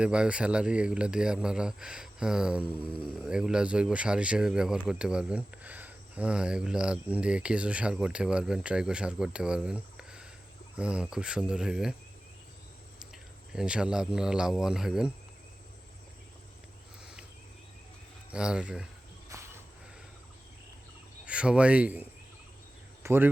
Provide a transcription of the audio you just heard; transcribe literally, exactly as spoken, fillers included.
Bio salary এগুলা দিয়ে আপনারা এগুলা জৈব সার হিসেবে ব্যবহার করতে পারবেন। হ্যাঁ, এগুলা দিয়ে কেঁচো সার করতে পারবেন, ট্রাইকো সার করতে পারবেন। হ্যাঁ, খুব সুন্দর হইবে ইনশাল্লাহ, আপনারা লাভবান হইবেন। আর সবাই।